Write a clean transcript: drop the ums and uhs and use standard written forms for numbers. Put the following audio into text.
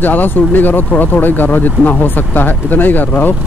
ज़्यादा शूट नहीं कर रहा हूँ, थोड़ा थोड़ा ही कर रहा हूँ, जितना हो सकता है उतना ही कर रहा हूँ।